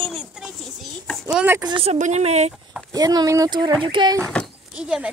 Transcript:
3000. Len akože sa budeme jednu minútu hrať, okej? Ideme.